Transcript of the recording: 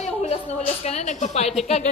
Yung hulas na hulas ka na, nagpa-party ka.